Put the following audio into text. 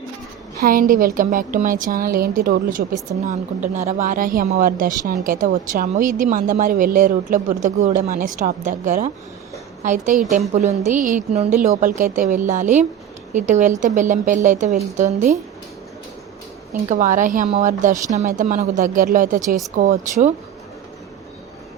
Hi అండి, welcome back to my channel. ఏంటి రోడ్లు చూపిస్తున్నా అనుకుంటున్నారా? వారాహి అమ్మవారి దర్శనానికి అయితే వచ్చాము. ఇది మందమర్రి వెళ్ళే రూట్లో బురదగూడెం అనే స్టాప్ దగ్గర అయితే ఈ టెంపుల్ ఉంది. ఇటు నుండి లోపలికి అయితే వెళ్ళాలి. ఇటు వెళ్తే బెల్లంపల్లి అయితే వెళ్తుంది. ఇంకా వారాహి అమ్మవారి దర్శనం అయితే మనకు దగ్గరలో అయితే చేసుకోవచ్చు.